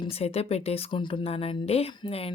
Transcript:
అయితే పెట్టేసుకుంటున్నానండి. అండ్.